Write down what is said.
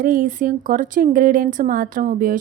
ഈസിയും കുറച്ച് ഇൻഗ്രീഡിയൻസ് മാത്രം ഉപയോഗിച്ച്.